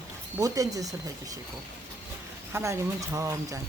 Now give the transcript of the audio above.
못된 짓을 해주시고 하나님은 점잖게.